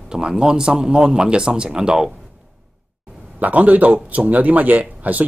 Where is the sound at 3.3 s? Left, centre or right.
Right.